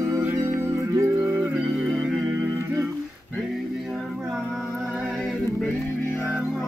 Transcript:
Maybe I'm right and maybe I'm wrong.